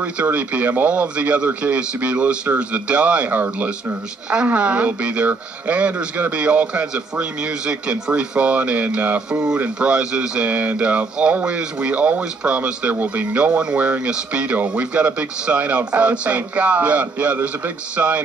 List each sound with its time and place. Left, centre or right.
0.0 s speech: centre